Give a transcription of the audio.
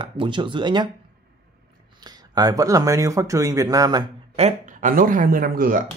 4,5 triệu nhé. Vẫn là manufacturing Việt Nam này. Note 20 5G ạ.